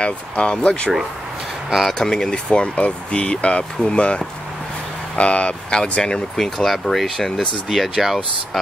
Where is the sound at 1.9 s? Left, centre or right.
Centre.